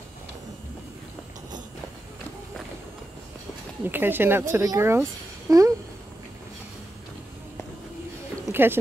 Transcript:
You catching up to the girls? Mm-hmm. You catching